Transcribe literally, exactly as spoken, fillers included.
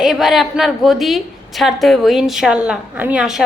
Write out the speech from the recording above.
এবারে আপনার গদি ছাড়তে হইব ইনশাল্লাহ, আমি আশা।